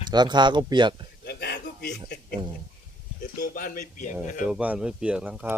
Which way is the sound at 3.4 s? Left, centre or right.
Left.